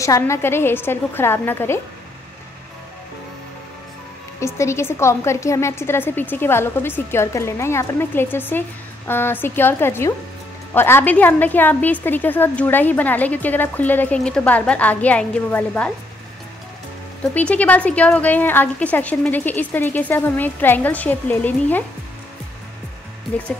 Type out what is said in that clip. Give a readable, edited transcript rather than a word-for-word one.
परेशान ना करे, हेयर स्टाइल को ख़राब ना करे। इस तरीके से कॉम करके हमें अच्छी तरह से पीछे के बालों को भी सिक्योर कर लेना है। यहाँ पर मैं क्लेचर से सिक्योर कर रही हूँ। और आप भी ध्यान रखें, आप भी इस तरीके से जूड़ा ही बना लें, क्योंकि अगर आप खुले रखेंगे तो बार बार आगे आएंगे वो वाले बाल। तो पीछे के बाल सिक्योर हो गए हैं। आगे के सेक्शन में देखिए इस तरीके से अब हमें एक ट्रायंगल शेप ले लेनी है, देख सकते।